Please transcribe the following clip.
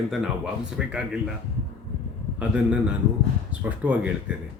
ಅಂತ ನಾವು ಭಾವಿಸಬೇಕಾಗಿಲ್ಲ. ಅದನ್ನು ನಾನು ಸ್ಪಷ್ಟವಾಗಿ ಹೇಳ್ತೇನೆ.